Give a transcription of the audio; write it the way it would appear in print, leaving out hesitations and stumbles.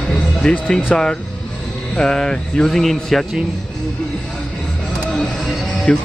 These things are using in Siachen. You